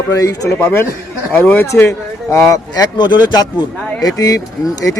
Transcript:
আপনারা এই স্টলে পাবেন। আর রয়েছে এক নজরে চাঁদপুর, এটি।